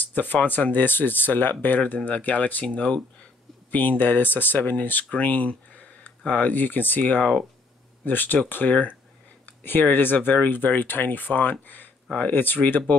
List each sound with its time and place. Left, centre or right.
0.0 s speech: left
3.7 s speech: left